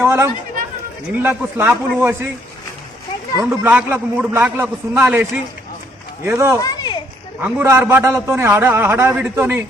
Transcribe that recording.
కేవలం ఇళ్లకు స్లాపులు పోసి 2 బ్లాక్లకు 3 బ్లాక్లకు సున్నాలేసి ఏదో అంగురు ఆర్భాటాలతోని హడావిడితోని.